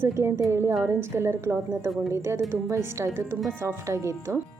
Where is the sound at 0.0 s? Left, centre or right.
Right.